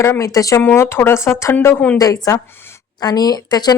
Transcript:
गरम आहे, त्याच्यामुळं थोडासा थंड होऊन द्यायचा आणि त्याच्या.